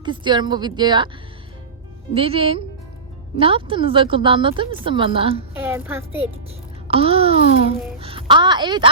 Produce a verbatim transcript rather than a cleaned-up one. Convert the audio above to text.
İstiyorum bu videoya. Derin, ne yaptınız okulda, anlatır mısın bana? Ee, pasta yedik. Aa. Evet. Aa evet.